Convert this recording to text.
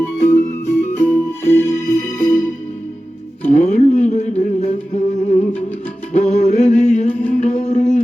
வள்ளுவை விளங்கும் பாரதி என்றொரு.